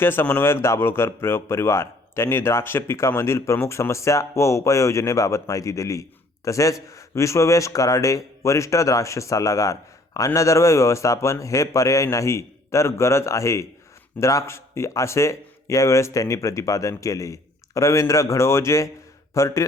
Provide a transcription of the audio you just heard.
समन्वयक, दाभोळकर प्रयोग परिवार, त्यांनी द्राक्ष पिकामधील प्रमुख समस्या व उपाययोजनेबाबत माहिती दिली. तसेच विश्ववेश कराडे, वरिष्ठ द्राक्ष सल्लागार, अन्नद्रव्य व्यवस्थापन हे पर्याय नाही तर गरज आहे द्राक्ष, असे यावेळेस त्यांनी प्रतिपादन केले. रवींद्र घडओजे.